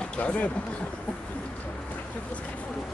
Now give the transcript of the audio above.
Schade.